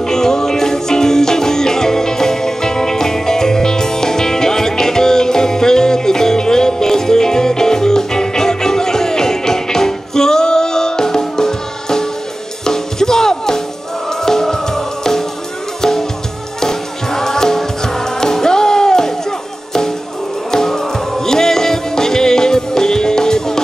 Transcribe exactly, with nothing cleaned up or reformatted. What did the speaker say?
The audience illusion we are. Like the bird of a feather, the rainbows together. Everybody, four. Come on! Yeah! Yeah, yeah, yeah, yeah.